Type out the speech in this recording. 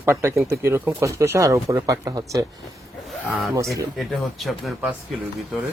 পাটটা কিন্তু কিরকম কসকসা, আর উপরে পাটটা হচ্ছে আর এটা হচ্ছে আপনার 5 কিলোর ভিতরে।